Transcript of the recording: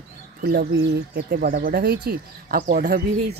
ଫୁଲ ବି କେତେ ବଡ଼ ବଡ଼ ହେଇଛି ଆଉ କଢ଼ ବି ହେଇଛି।